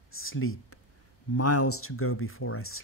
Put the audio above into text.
Sleep. Miles to go before I sleep.